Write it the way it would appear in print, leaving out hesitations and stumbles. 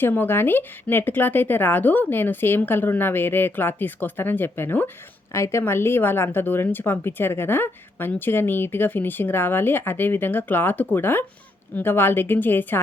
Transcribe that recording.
ఏమో గానీ net cloth అయితే రాదు. నేను సేమ్ కలర్ ఉన్న వేరే క్లాత్ తీసుకొస్తానని చెప్పాను. అయితే మళ్ళీ వాళ్ళు అంత దూరం నుంచి పంపించారు కదా! మంచిగా నీట్గా ఫినిషింగ్ రావాలి. అదే విధంగా క్లాత్ కూడా ఇంకా వాళ్ళ దగ్గర నుంచి.